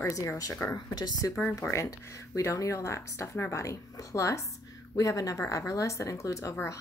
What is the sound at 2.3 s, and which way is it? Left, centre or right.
A woman's voice, left.